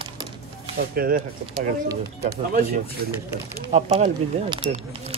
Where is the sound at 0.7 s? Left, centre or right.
Right.